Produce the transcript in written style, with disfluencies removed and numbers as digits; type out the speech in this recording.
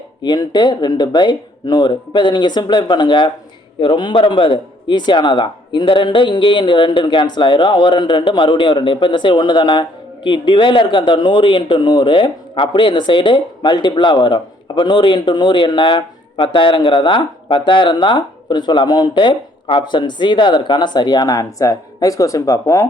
Into 2 by 100. இப்போ இதை நீங்கள் சிம்ப்ளை பண்ணுங்கள். ரொம்ப ரொம்ப இது ஈஸியானதான். இந்த ரெண்டு இங்கேயும் ரெண்டுன்னு கேன்சல் ஆயிரும். ஒரு ரெண்டு ரெண்டு, மறுபடியும் ஒரு ரெண்டு. இப்போ இந்த சைடு ஒன்று தானே? டிவைடில் இருக்க அந்த 100 இன்ட்டு 100 அப்படியே இந்த சைடு மல்டிப்புளாக வரும். அப்போ 100 இன்ட்டு 100 என்ன? 10,000ங்கிறதான். 10,000 தான் principal amount. Option C தான் அதற்கான சரியான answer. Next question பார்ப்போம்.